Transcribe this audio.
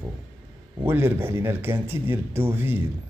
هو اللي ربح لينا ال quinté ديال الدوفيل.